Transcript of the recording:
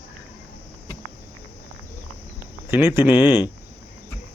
తిని తిని.